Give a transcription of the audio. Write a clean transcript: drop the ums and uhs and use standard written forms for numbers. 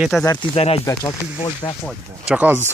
2011-ben csak így volt befagyva. Csak az.